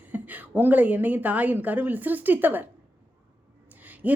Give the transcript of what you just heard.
உங்களை என்னையும் தாயின் கருவில் சிருஷ்டித்தவர்.